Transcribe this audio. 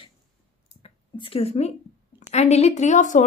Excuse me. And ಇಲ್ಲಿ three of.